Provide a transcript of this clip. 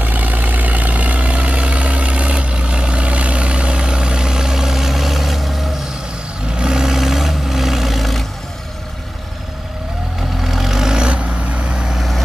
(no speech)